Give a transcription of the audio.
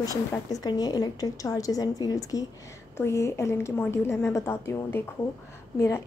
Question practice करनी है electric charges and fields की। तो ये एलन की मॉड्यूल है, मैं बताती हूँ। देखो मेरा।